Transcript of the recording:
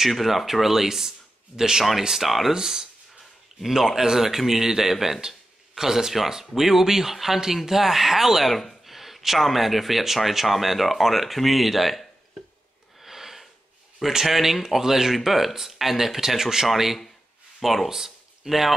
Stupid enough to release the shiny starters, not as in a community day event. Because let's be honest, we will be hunting the hell out of Charmander if we get shiny Charmander on a community day. Returning of legendary birds and their potential shiny models. Now,